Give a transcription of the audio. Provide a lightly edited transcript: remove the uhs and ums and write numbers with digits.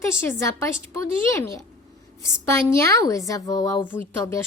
Się zapaść pod ziemię. Wspaniały, zawołał wuj Tobiasz.